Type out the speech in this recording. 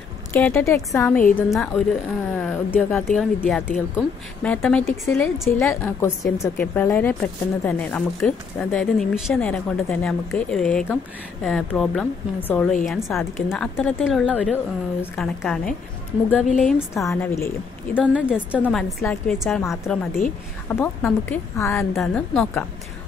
കേട്ടറ്റ് exam എഴുതുന്ന ഒരു ഉദ്യോഗാർത്ഥികളും വിദ്യാർത്ഥികൾക്കും മാത്തമാറ്റിക്സിലെ ചില ക്വസ്റ്റ്യൻസൊക്കെ വളരെ പെട്ടെന്ന് തന്നെ നമുക്ക്, അതായത് നിമിഷ നേരം കൊണ്ട് തന്നെ നമുക്ക് വേഗം പ്രോബ്ലം സോൾവ് ചെയ്യാൻ സാധിക്കുന്ന അത്തരത്തിലുള്ള ഒരു കണക്കാണ് മുഖവിലയും സ്ഥാനവിലയും. ഇതൊന്ന് ജസ്റ്റ് ഒന്ന് മനസ്സിലാക്കി വെച്ചാൽ മാത്രം മതി. അപ്പോൾ നമുക്ക് എന്താണെന്ന് നോക്കാം.